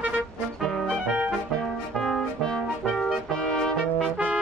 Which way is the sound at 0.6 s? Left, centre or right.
Centre.